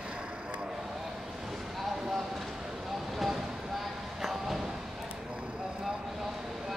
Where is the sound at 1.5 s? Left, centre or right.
Centre.